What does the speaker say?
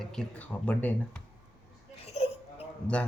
Cake खावा, birthday आहे ना. झाला.